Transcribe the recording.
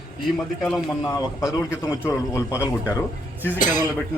ఈ మధ్యకాలం మొన్న ఒక 10 రోజుల క్రితం వచ్చి వాళ్ళు పగలగొట్టారు. సీసీ కెమెరాలు పెట్టిన.